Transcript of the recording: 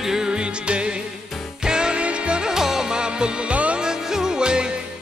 Each day. County's gonna haul my belongings away.